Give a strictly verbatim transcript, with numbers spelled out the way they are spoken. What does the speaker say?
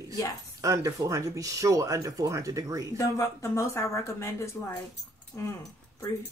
Yes. Under four hundred. Be sure under four hundred degrees. The, the most I recommend is like mm, three.